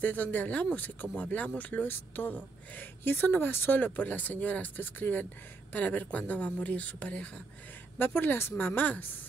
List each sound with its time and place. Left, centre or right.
0.0 s speech: left